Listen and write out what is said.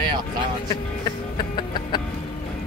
Mouth, aren't.